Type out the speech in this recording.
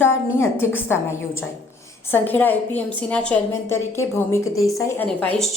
ની અધ્યક્ષતામાં યોજાઈ. સંખેડા એપીએમસીના ચેરમેન તરીકે ભૌમિક દેસાઈ અને વાઇસ